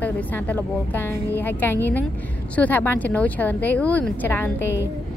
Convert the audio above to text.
ទៅដោយសារតែរវល់ការងារហើយការងារហ្នឹងសួរថាបានចំណូលច្រើនទេអើយមិនច្រើនទេ។